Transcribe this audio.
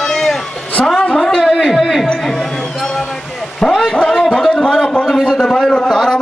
શા માટે આવી? હોય તારો ભગત મારા પગ નીચે દબાયેલો તારા.